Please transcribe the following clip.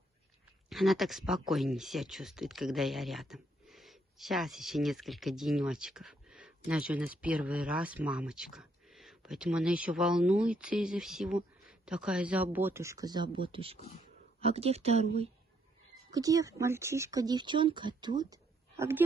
Она так спокойнее себя чувствует, когда я рядом. Сейчас еще несколько денечков. Она же у нас первый раз мамочка. Поэтому она еще волнуется из-за всего. Такая заботушка, заботушка. А где второй? Где мальчишка, девчонка тут? А где